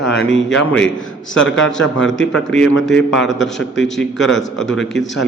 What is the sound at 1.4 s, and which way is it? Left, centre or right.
Speech, left.